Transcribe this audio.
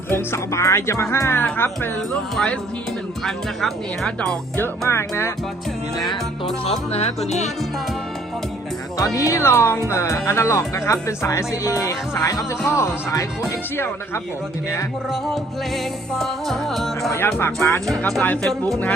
วง soundbar ยามาฮ่านะครับ เป็นรุ่น YSP 1000 นะครับนี่ฮะดอกเยอะมากนะนี่นะตัวท็อปนะฮะตัวนี้ นะฮะตอนนี้ลองอนาล็อกนะครับ เป็นสาย RCA สาย optical สาย coaxial นะครับผมนี่นะ ร้องเพลงฟ้า ขออนุญาตฝากร้านนะครับไลน์เฟซบุ๊กนะฮะ